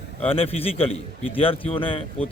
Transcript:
અને ફિઝિકલી વિદ્યાર્થીઓને પોતે.